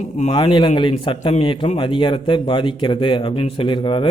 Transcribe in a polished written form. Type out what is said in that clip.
மாநிலங்களின் சட்டம் இயற்றும் அதிகாரத்தை பாதிக்கிறது அப்படின்னு சொல்லியிருக்கிறாரு.